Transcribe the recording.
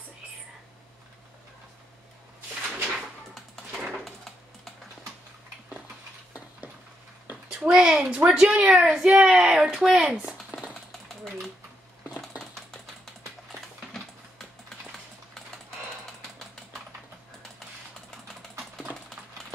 Twins! We're juniors! Yay! We're twins! 3.